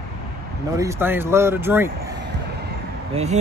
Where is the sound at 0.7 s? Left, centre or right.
Centre.